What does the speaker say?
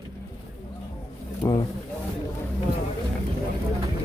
Voilà.